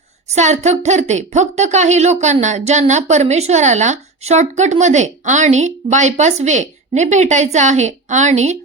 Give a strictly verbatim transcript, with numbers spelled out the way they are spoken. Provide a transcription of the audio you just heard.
सार्थक ठरते. फक्त काही लोकांना ज्यांना परमेश्वराला शॉर्टकटमध्ये आणि बायपास वे ने भेटायचं आहे आणि.